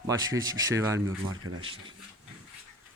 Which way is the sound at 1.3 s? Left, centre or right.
Right.